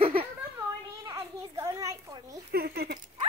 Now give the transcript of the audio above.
The morning, and he's going right for me.